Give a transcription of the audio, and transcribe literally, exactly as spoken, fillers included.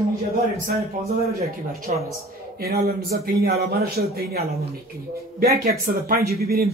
اینجا داریم sine پانزده درجه یکی بر چهار است. این حالا مثلا تعیین علامه نشده، تعیین علامه می‌کنیم. بیا که صد و پنج ببینیم.